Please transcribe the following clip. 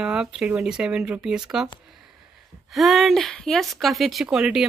आप 327 रुपीज़ का। And yes, काफ़ी अच्छी क्वालिटी है।